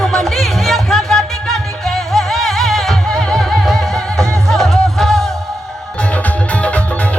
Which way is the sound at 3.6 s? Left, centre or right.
Centre.